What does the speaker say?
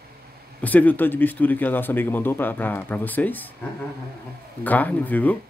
Você viu o tanto de mistura que a nossa amiga mandou pra vocês? Carne, viu?